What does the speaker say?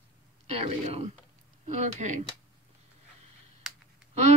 There we go. Okay. All